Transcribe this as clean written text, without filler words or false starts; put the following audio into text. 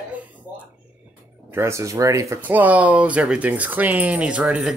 Dresser's ready for clothes. Everything's clean. He's ready to